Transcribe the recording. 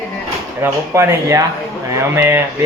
એના પપ્પાને ગયા અને અમે.